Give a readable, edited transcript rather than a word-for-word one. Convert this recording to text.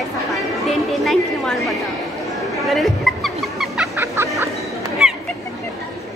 सफा डेन्टे 91 बाट।